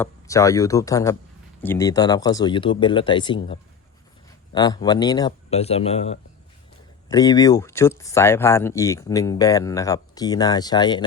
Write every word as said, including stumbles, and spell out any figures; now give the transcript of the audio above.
ชาว YouTube ท่านครับ ยินดีต้อนรับเข้าสู่ YouTube เบนซ์รถไถซิ่งครับ อ่ะวันนี้นะครับเราจะมา รีวิวชุดสายพานอีกหนึ่งแบรนด์นะครับ ที่น่าใช้